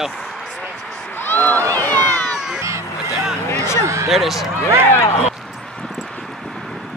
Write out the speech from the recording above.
Right there. There it is. Yeah.